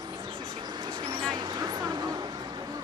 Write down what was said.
Şu şekilde işlemeler yapıyoruz. Sonra bu